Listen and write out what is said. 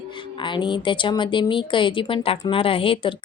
आणि त्याच्यामध्ये मी कैरी पण टाकणार आहे. तर.